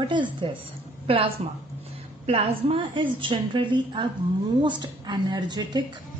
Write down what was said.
What is this? Plasma. Plasma is generally a most energetic